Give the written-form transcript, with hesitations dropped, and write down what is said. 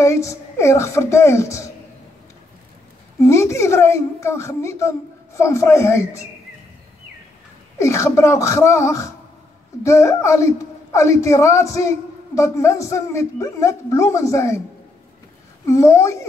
Steeds erg verdeeld. Niet iedereen kan genieten van vrijheid. Ik gebruik graag de alliteratie dat mensen net bloemen zijn. Mooi.